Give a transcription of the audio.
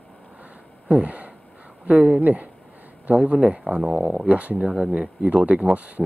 これね、だいぶね、安い値段でね、移動できますしね。